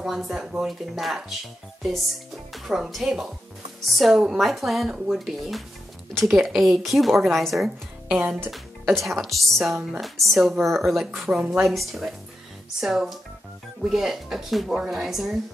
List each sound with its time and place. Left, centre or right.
0.0 s speech: centre
2.5 s speech: centre